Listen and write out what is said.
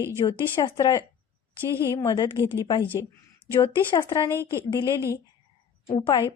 ज्योतिषशास्त्राचीही मदत घेतली पाहिजे. ज्योतिषशास्त्राने दिलेली उपाय.